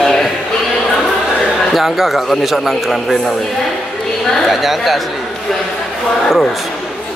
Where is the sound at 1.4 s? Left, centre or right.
Centre.